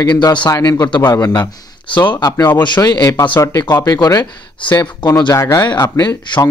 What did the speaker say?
কিন্তু আর sign in করতে পারবেন না। সো আপনি অবশ্যই এই পাসওয়ার্ডটি কপি করে সেফ কোনো জায়গায় আপনি।